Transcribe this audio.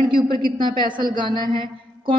के ऊपर कितना पैसा लगाना है, कौन।